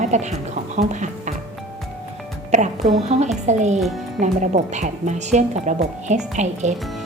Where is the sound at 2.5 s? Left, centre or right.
Right.